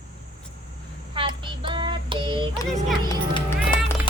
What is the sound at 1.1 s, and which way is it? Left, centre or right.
Child singing, centre.